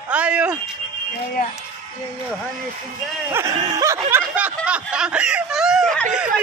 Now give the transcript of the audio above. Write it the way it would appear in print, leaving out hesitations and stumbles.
Ayo. Ya, ya. Yo, Honey Singh.